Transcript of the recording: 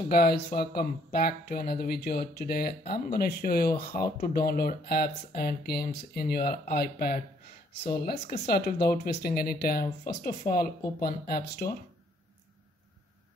Guys, welcome back to another video. Today I'm gonna show you how to download apps and games in your iPad. So let's get started without wasting any time. First of all, open App Store.